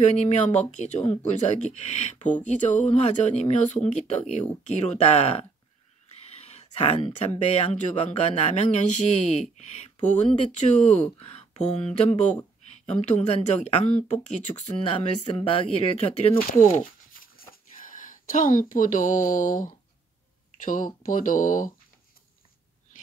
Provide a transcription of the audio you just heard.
편이며 먹기 좋은 꿀살기 보기 좋은 화전이며 송기떡이 웃기로다. 산참배 양주방과 남양연시 보은대추 봉전복 염통산적 양볶이 죽순나물 쓴바귀를 곁들여 놓고 청포도 족포도.